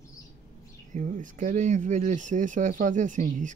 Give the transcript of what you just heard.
Se vocês querem envelhecer, só é fazer assim.